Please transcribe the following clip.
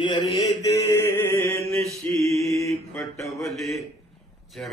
یری دې نشي پټولې.